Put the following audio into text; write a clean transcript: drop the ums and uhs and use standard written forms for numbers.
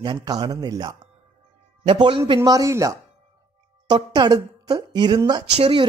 ഞാൻ കാണുന്നില്ല. നെപ്പോളിയൻ പിന്മാറിയില്ല. തൊട്ടടുത്ത് ഇരുന്ന ചെറിയൊരു